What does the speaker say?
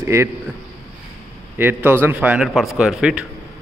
8,500 per square feet.